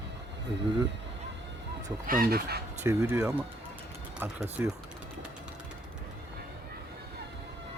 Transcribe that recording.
Öbürü çoktandır çeviriyor ama arkası yok.